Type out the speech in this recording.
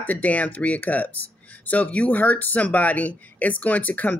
The damn Three of Cups. So if you hurt somebody, it's going to come